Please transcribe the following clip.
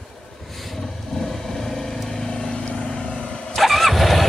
(no speech)